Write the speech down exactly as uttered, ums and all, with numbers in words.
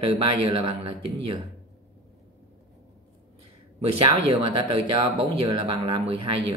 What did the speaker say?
Trừ ba giờ là bằng là chín giờ. mười sáu giờ mà ta trừ cho bốn giờ là bằng là mười hai giờ.